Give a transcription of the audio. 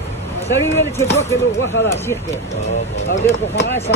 سړي ویل چې 2 کیلو غوښه ده سیخ کې او ډېر پخوانی.